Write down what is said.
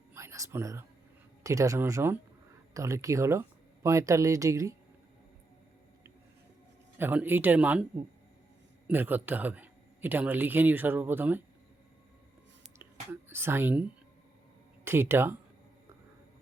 -15। Theta সমান সমান তাহলে কি হলো? 45 ডিগ্রি। এখন এইটার মান বের করতে হবে। এটা আমরা লিখে নিই সর্বপ্রথমে। Sine theta.